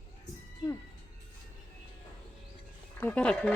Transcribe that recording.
ते घरात.